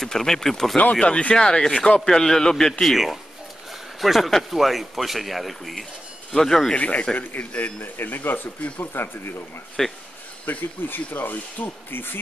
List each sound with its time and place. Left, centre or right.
0.0 s speech: centre
0.9 s speech: left
4.0 s speech: centre
6.7 s a man's voice: left
9.8 s speech: centre
10.4 s speech: left